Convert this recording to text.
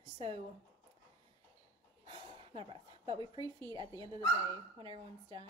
So, I'm out of breath. But we pre-feed at the end of the day when everyone's done.